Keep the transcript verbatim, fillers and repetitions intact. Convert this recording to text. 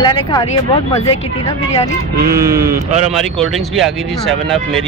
ने खा रही है, बहुत मजे की थी ना बिरयानी। हम्म, और हमारी कोल्ड ड्रिंक्स भी आ गई थी, सेवन अप मेरी।